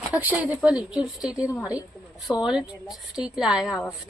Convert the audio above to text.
പക്ഷേ ഇതിപ്പോൾ ലിക്വിഡ് സ്റ്റേറ്റിൽ നിന്ന് മാറി സോളിഡ് സ്റ്റേറ്റിലായ അവസ്ഥ.